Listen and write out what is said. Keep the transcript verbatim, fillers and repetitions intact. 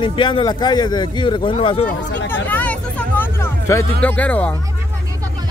Limpiando las calles de aquí, recogiendo basura. Ah, esos son otros. Soy tiktokero, va.